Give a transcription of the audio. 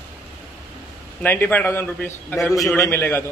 95,000 rupees अगर कोई जोड़ी मिलेगा तो।